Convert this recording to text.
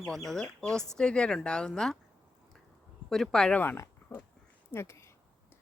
പോകുന്നത് ഓസ്ട്രേലിയയിലുണ്ടാകുന്ന ഒരു പഴമാണ്. ഓക്കെ.